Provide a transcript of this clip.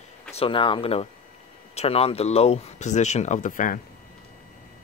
So now I'm going to turn on the low position of the fan.